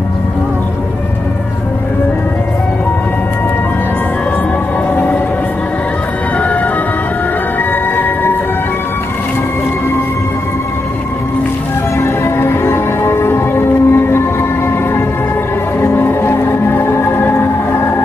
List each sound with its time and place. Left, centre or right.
7.9 s music: left
12.0 s music: left
15.8 s music: left